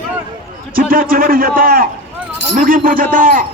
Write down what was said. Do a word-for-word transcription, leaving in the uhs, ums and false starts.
చిట్ట చివరి జత, ముగింపు జత.